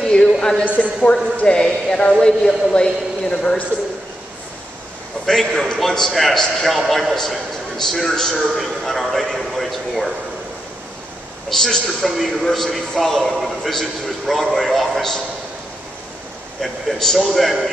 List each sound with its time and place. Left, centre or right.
0.0 s a sound: centre
1.3 s a man's voice: centre
5.2 s a man's voice: centre
8.4 s a man's voice: centre
11.6 s a man's voice: centre
16.6 s a man's voice: centre